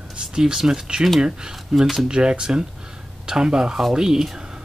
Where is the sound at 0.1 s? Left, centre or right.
Centre.